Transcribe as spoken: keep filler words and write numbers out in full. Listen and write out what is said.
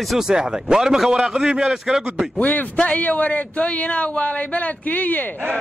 Isuu seexday. Waar imanka waraaqadihii miyaa la iskala gudbay? Wiifta iyo wareegtooyinaa waalay beledkiiye.